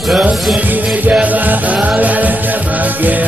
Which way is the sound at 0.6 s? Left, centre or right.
Right.